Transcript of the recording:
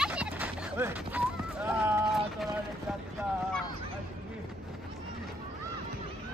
あー、取られちゃった。はい、次。